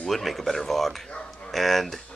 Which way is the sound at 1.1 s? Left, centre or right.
Left.